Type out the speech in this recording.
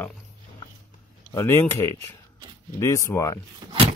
A linkage, this one.